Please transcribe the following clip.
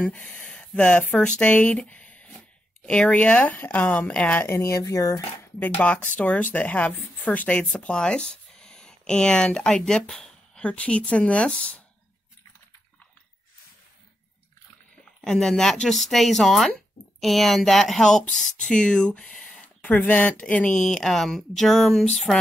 The first aid area at any of your big box stores that have first aid supplies. And I dip her teats in this. And then that just stays on, and that helps to prevent any germs from